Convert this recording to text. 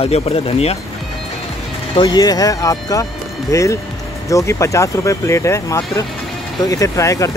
डाल दिया ऊपर से धनिया। तो ये है आपका भेल जो कि 50 रुपये प्लेट है मात्र। तो इसे ट्राई करते हैं।